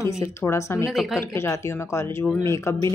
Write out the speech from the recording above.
सिर्फ थोड़ा सा मेकअप करके जाती हूँ मैं कॉलेज, वो भी मेकअप भी।